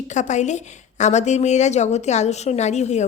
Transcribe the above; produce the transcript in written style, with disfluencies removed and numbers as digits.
শিক্ষা পাইলে আমাদের মেয়েরা জগতে আদর্শ নারী হইয়া।